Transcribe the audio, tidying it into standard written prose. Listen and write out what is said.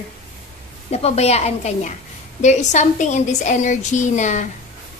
Napabayaan ka niya. There is something in this energy na